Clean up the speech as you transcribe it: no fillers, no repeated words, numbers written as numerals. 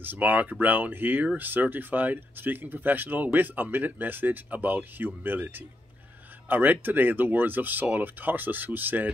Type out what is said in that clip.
Mark Brown here, certified speaking professional with a minute message about humility. I read today the words of Saul of Tarsus, who said,